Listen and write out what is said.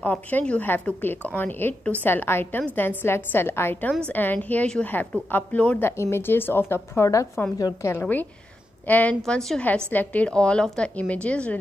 Option, you have to click on it to sell items, then select sell items, and here you have to upload the images of the product from your gallery. And once you have selected all of the images